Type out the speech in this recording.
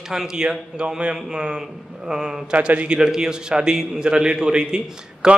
किया। गांव में चाचा जी की लड़की है, उसकी शादी ज़रा लेट हो रही थी।